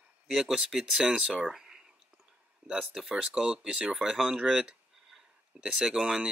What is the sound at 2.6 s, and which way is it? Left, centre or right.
Speech, centre.